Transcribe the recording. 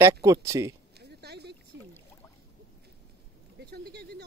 Attack করছে। তাই দেখছি। পেছন দিকে।